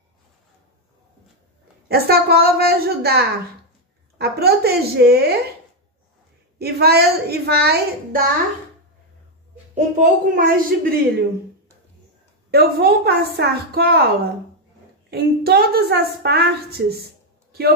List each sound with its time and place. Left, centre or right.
1.9 s a woman's voice: right
6.6 s a woman's voice: right
9.8 s a woman's voice: right
12.4 s a woman's voice: right
15.0 s a woman's voice: right